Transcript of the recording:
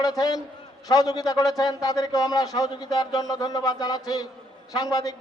করেছেন, সহযোগিতা করেছেন, তাদেরকেও আমরা সহযোগিতার জন্য ধন্যবাদ জানাচ্ছি। সাংবাদিক।